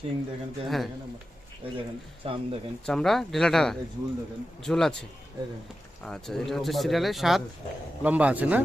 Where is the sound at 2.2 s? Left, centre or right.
Right.